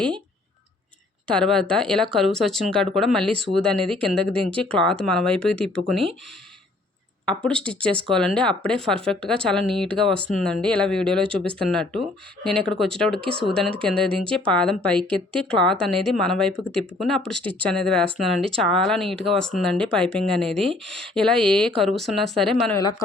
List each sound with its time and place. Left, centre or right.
1.3 s speech: centre
7.3 s speech: centre
22.8 s speech: centre